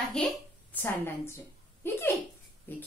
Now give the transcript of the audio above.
है चैलेंज। ठीक है।